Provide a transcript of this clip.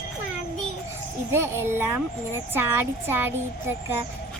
ഇത് എല്ലാം ഇങ്ങനെ ചാടി ചാടിയിട്ടൊക്കെ.